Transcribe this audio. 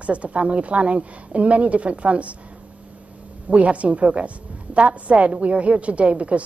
Access to family planning in many different fronts, we have seen progress. That said, we are here today because